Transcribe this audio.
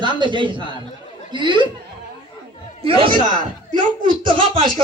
দাম বেশি হয়েছে স্যার। কি? এ স্যার। তুই কুত্তা পাস।